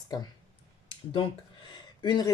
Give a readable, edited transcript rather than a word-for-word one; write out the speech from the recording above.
Donc, une